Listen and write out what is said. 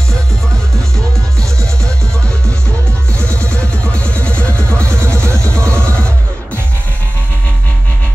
(no speech)